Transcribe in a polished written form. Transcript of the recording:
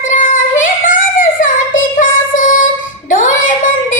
आहे माझ्यासाठी खास. डोळे बंद.